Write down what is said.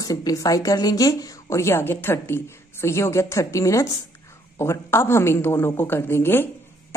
Simplify कर लेंगे और ये आ गया 30। सो ये हो गया 30 मिनट्स। और अब हम इन दोनों को कर देंगे।